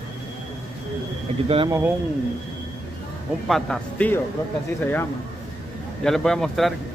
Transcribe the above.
Aquí tenemos un patastillo, creo que así se llama. Ya les voy a mostrar.